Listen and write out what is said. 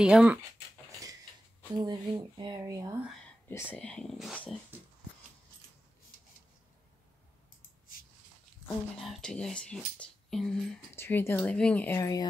The living area. Just say, hang on a sec. I'm gonna have to go through the living area.